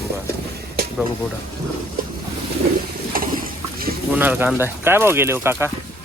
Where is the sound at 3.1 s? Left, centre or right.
Right.